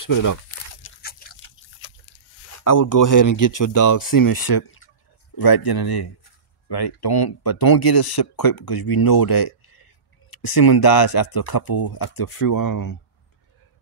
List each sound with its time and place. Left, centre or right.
0.0 s speech: left
0.8 s pig: centre
2.6 s speech: left
4.6 s drip: left
5.4 s speech: left